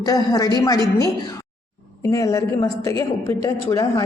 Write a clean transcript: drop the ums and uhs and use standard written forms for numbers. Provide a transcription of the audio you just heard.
Ready ಮಾಡಿದ್ನಿ. ಇನ್ನು ಎಲ್ಲರಿಗೂ ಮಸ್ತಾಗಿ ಉಪ್ಪಿಟ್ಟು ಚೂಡ.